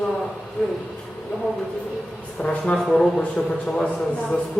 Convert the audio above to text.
Ну, його виділили. Страшна хвороба, що почалася з застуди.